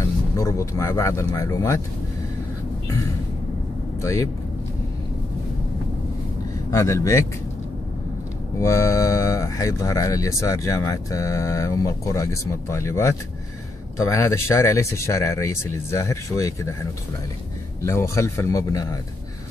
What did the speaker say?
نربط مع بعض المعلومات. طيب، هذا البيك، وحيظهر على اليسار جامعة أم القرى قسم الطالبات. طبعا هذا الشارع ليس الشارع الرئيسي للزاهر، شوية كده حندخل عليه، اللي هو خلف المبنى هذا.